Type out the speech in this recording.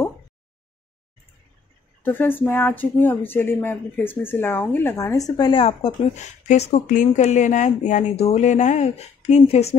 तो फ्रेंड्स मैं आ चुकी हूँ। अभी चलिए मैं अपने फेस में इसे लगाऊंगी। लगाने से पहले आपको अपने फेस को क्लीन कर लेना है, यानी धो लेना है। क्लीन फेस में।